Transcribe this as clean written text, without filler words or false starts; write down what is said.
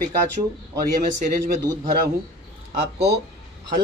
Pikachu और ये मैं सिरिंज में दूध भरा हूँ। आपको।